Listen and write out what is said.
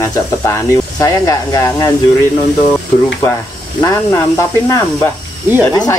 Ngajak petani, saya nggak nganjurin untuk berubah nanam, tapi nambah. Iya, jadi nambah.